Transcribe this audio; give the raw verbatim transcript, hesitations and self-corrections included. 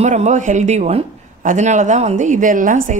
ரொம்ப ரொம்ப healthy one. அதனால தான் வந்து இதெல்லாம் செய்து.